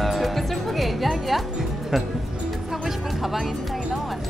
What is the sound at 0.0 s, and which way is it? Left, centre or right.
Music, centre.